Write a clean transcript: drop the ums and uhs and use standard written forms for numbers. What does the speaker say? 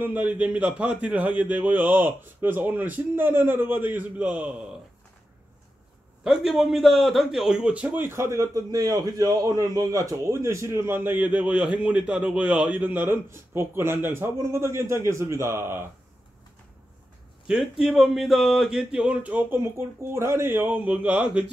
날이 됩니다. 파티를 하게 되고요. 그래서 오늘 신나는 하루가 되겠습니다. 닭띠 봅니다. 닭띠, 어이구, 최고의 카드가 떴네요. 그죠? 오늘 뭔가 좋은 여신을 만나게 되고요. 행운이 따르고요. 이런 날은 복권 한 장 사보는 것도 괜찮겠습니다. 개띠 봅니다. 개띠 오늘 조금 꿀꿀하네요. 뭔가, 그죠?